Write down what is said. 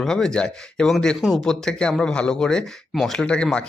যায়। এবং দেখুন উপর থেকে আমরা ভালো করে মশলাটাকে মাখিয়ে।